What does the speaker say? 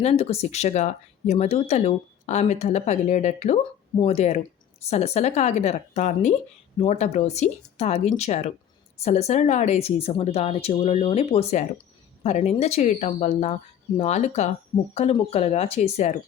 నందుకు శిక్షగా యమదూతలు ఆమె తల పగిలేటట్లు మోదారు. సలసల కాగిన రక్తాన్ని నోట బ్రోసి తాగించారు. సలసలలాడే సీసమును దాని చెవులలోనే పోశారు. పరనింద చేయటం వలన నాలుక ముక్కలు ముక్కలుగా చేశారు.